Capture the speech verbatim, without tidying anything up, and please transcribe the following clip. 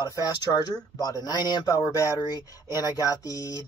A fast charger, bought a nine amp hour battery, and I got the